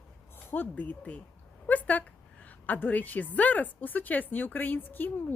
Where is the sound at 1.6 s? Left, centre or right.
Left.